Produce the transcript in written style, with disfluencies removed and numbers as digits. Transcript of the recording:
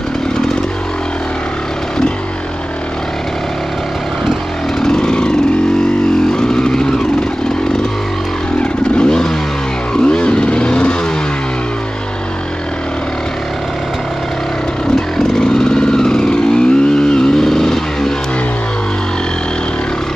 (no speech)